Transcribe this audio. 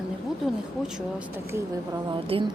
Не буду, не хочу, ось такий вибрала один.